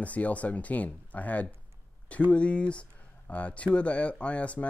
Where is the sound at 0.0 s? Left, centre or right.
Left.